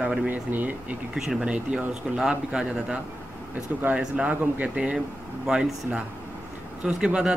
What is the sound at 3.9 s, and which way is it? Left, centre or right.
Speech, right.